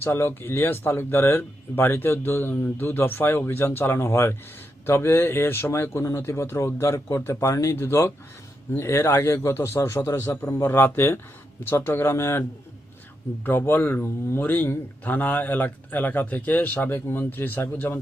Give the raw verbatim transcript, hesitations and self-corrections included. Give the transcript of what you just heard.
চালক ইলিয়াস তালুকদারের বাড়িতে দু দফায় অভিযান চালানো হয়। তবে এ সময় কোনো নথিপত্র উদ্ধার করতে পারেনি দুদক। এর আগে গত সতেরো সেপ্টেম্বর রাতে চট্টগ্রামের ডবল মুরিং থানা এলাকা থেকে সাবেক মন্ত্রী সাইফুজ্জামান।